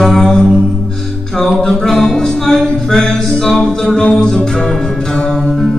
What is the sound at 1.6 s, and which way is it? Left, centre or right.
Music, centre.